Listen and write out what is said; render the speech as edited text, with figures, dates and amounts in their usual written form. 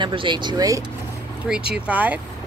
Number's 828-325.